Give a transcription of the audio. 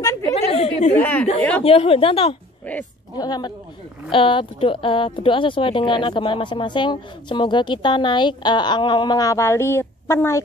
Ya, udah toh. Wes. Yuk, selamat berdoa sesuai dengan agama masing-masing. Semoga kita naik mengawali.